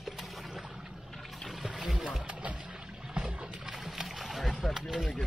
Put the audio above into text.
All right, start feeling a good.